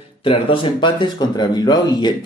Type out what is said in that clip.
Tras dos empates contra Bilbao y